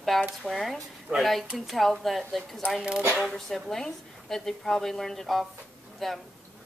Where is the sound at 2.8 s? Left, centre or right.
Right.